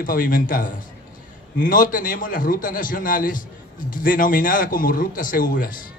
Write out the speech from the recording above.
Pavimentadas. No tenemos las rutas nacionales denominadas como rutas seguras.